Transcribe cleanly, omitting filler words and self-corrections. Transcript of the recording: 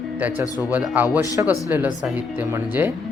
त्याच्यासोबत आवश्यक असलेलं साहित्य म्हणजे.